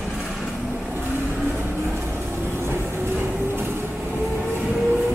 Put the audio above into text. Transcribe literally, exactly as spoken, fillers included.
(no speech)